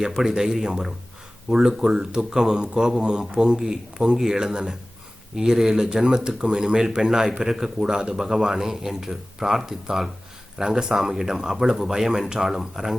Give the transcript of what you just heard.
எப்படி தைரியம் வரும்? உள்ளுக்குள் துக்கமும் கோபமும் பொங்கி பொங்கி எழுந்தன. ஈரேழு ஜென்மத்துக்கும் இனிமேல் பெண்ணாய் பிறக்கக்கூடாது பகவானே என்று பிரார்த்தித்தாள். ரங்கசாமியிடம் அவ்வளவு பயம் என்றாலும்.